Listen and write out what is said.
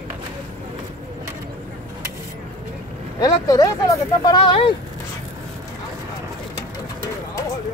Es la Teresa la que está parada ahí.